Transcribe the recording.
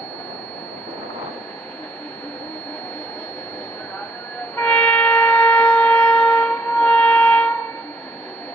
(no speech)